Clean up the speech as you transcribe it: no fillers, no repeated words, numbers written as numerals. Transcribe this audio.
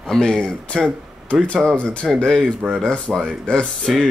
I mean, 3 times in 10 days, bro. That's serious.